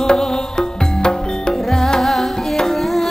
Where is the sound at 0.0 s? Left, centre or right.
Centre.